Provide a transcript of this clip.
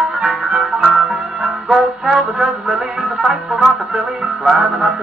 Go tell the Jersey Lily, the sight will rock a filly, climbing up the